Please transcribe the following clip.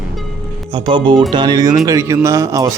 അപ്പോൾ ഭൂട്ടാനിൽ നിന്നും കഴിക്കുന്ന.